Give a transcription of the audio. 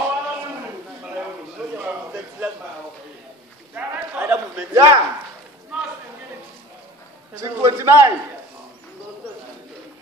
Yeah. Scene 29.